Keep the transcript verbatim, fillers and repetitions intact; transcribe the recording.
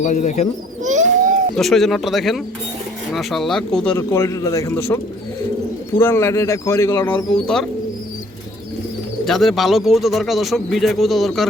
এই যে দেখেন দর্শক, এই যে নটটা দেখেন, মাশাআল্লাহ, কবুতরের কোয়ালিটিটা দেখেন দর্শক। পুরান লাইনের এটা খয়েরি গলা নর কবুতর। যাদের ভালো কবুতর দরকার দর্শক, বিডার কবুতর দরকার।